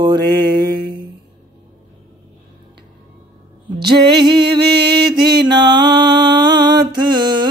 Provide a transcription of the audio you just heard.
रे। जेहि विधि नाथ।